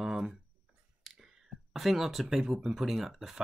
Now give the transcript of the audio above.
I think lots of people have been putting up the